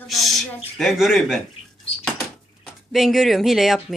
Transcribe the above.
Ben görüyorum ben. Ben görüyorum, hile yapmıyor.